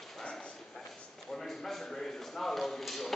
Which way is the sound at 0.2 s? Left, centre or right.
Centre.